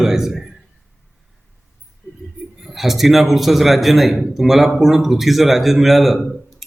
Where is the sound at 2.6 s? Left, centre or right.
Centre.